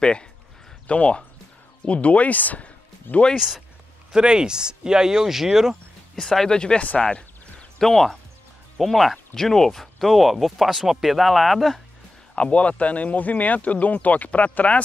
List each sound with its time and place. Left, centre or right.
0.0 s speech: left
3.3 s speech: centre
6.2 s speech: centre
6.8 s speech: left
7.8 s speech: centre
12.4 s speech: left